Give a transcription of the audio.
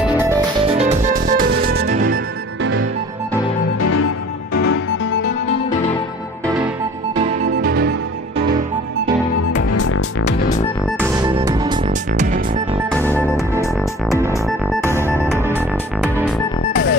(no speech)